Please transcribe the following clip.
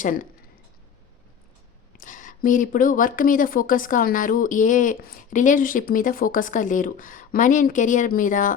మీరు ఇప్పుడు వర్క్ మీద ఫోకస్గా ఉన్నారు, ఏ రిలేషన్షిప్ మీద ఫోకస్గా లేరు. Money and career మీద.